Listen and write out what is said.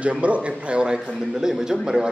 ጀምረው a priori ከምንለው የመጀመሪያው።